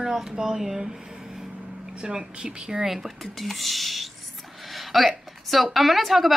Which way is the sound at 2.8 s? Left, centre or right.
Centre.